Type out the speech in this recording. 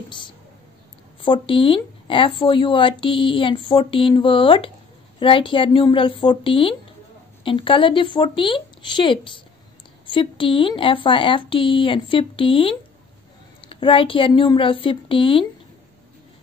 14, F-O-U-R-T-E-N, 14 word. Write here numeral 14 and color the 14 shapes. 15, F-I-F-T-E-N, 15. Write here numeral 15.